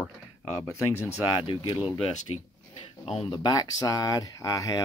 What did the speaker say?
But things inside do get a little dusty. On the back side, I have